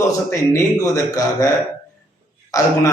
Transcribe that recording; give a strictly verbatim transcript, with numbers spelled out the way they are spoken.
தோஷத்தை நீங்குவதற்காக அதுக்குண்டான.